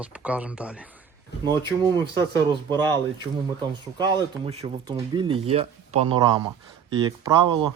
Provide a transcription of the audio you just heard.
Зараз покажемо далі. Ну а чому ми все це розбирали і чому ми там шукали? Тому що в автомобілі є панорама. І, як правило,